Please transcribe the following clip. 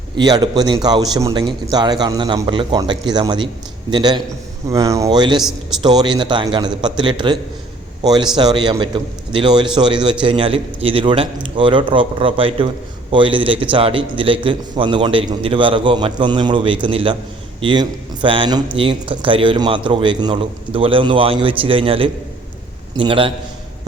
ഈ അടുപ്പ് നിങ്ങൾക്ക് ആവശ്യമുണ്ടെങ്കിൽ താഴെ കാണുന്ന നമ്പറിൽ കോൺടാക്റ്റ് ചെയ്താൽ മതി. ഇതിന്റെ ഓയിൽ സ്റ്റോർ ചെയ്യുന്ന ടാങ്കാണിത്. 10 litre oil store ചെയ്യാൻ പറ്റും. ഇതിൽ ഓയിൽ സ്റ്റോർ ചെയ്ത് വെച്ച് കഴിഞ്ഞാൽ ഇതിലൂടെ ഓരോ ഡ്രോപ്പ് ഡ്രോപ്പായിട്ട് ഓയിൽ ഇതിലേക്ക് ചാടി ഇതിലേക്ക് വന്നുകൊണ്ടേയിരിക്കും. ഇതിൽ വിറകോ മറ്റൊന്നും നമ്മൾ ഉപയോഗിക്കുന്നില്ല. ഈ ഫാനും ഈ കരിയോയിലും മാത്രമേ ഉപയോഗിക്കുന്നുള്ളൂ. ഇതുപോലെ ഒന്ന് വാങ്ങി വെച്ച് കഴിഞ്ഞാൽ നിങ്ങളുടെ